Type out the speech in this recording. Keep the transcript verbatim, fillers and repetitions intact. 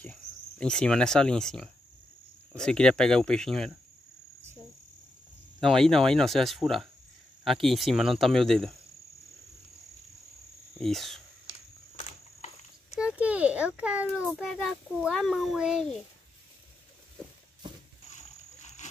Em cima, nessa linha em cima. Você queria pegar o peixinho, era? Sim. Não, aí não, aí não, você vai se furar. Aqui em cima, não tá meu dedo. Isso. Só que eu quero pegar com a mão ele.